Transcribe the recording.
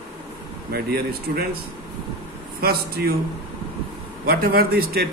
My dear students, first you, whatever the